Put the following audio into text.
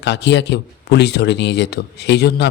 কাকিয়াকে police ধরে নিয়ে যেত। সেই জন্য।